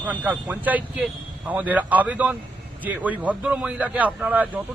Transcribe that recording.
ওখানকার পঞ্চায়েতকে আমাদের আবেদন যে ওই ভদ্র মহিলাকে আপনারা যত।